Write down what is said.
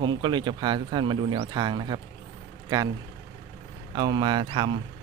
ผมก็เลยจะพาทุกท่านมาดูแนวทางนะครับ การ เอามาทำ